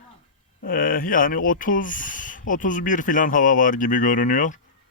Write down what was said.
Yani 30 31 falan hava var gibi görünüyor.